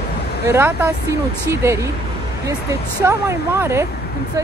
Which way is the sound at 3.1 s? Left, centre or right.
Centre.